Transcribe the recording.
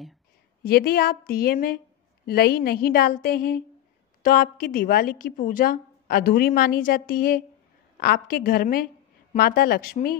यदि आप दिए में लई नहीं डालते हैं तो आपकी दिवाली की पूजा अधूरी मानी जाती है। आपके घर में माता लक्ष्मी।